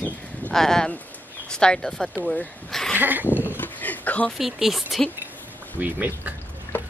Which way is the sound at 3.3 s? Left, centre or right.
Right.